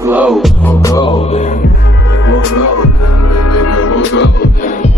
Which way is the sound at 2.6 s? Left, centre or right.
Left.